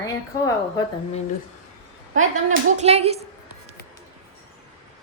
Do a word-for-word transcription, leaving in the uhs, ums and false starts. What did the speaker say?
અહીંયા ખવાવો હતો મીંડું. ભાઈ, તમને ભૂખ લાગી?